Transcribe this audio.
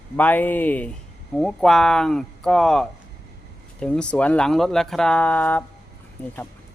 ใบ หูกวางก็ ถึงสวนหลังรถแล้วครับ นี่ครับ